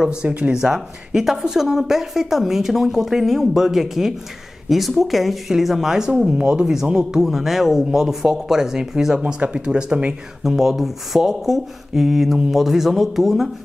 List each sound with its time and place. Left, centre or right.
0.0 s a woman's voice: centre
9.2 s speech: right
10.4 s speech: centre